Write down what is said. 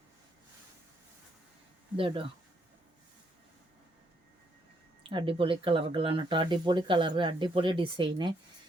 ഇതട്ടോ, അടിപൊളി കളറുകളാണ് കേട്ടോ. അടിപൊളി കളറ്, അടിപൊളി ഡിസൈന്.